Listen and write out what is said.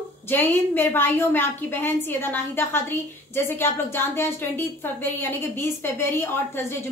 जय हिंद मेरे भाइयों, मैं आपकी बहन सैयदा नाहिदा खादरी। जैसे कि आप लोग जानते हैं, 20 फरवरी यानी कि 20 फरवरी और थर्सडे।